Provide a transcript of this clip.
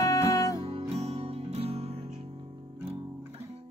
(no speech)